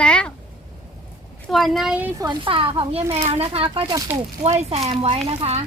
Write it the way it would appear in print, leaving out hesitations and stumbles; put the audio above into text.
แล้ว ส่วนในสวนป่าของยายแมวนะคะ ก็จะปลูกกล้วยแซมไว้นะคะ